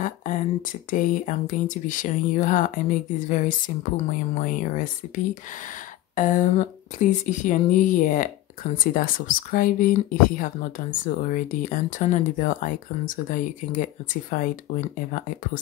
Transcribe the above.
And today I'm going to be showing you how I make this very simple moimoi recipe. Please, if you're new here, consider subscribing if you have not done so already, and turn on the bell icon so that you can get notified whenever I post.